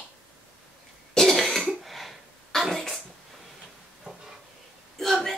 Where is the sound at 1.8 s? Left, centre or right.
Centre.